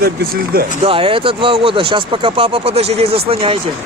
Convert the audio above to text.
Без СЗД. Да, это 2 года. Сейчас пока папа, подождите, заслоняйте.